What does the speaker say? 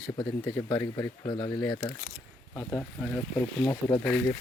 अशा पद्धतीने त्याचे बारीक बारीक फळं लागलेले आहे. आता आता पुन्हा सुरुवात झालेली आहे.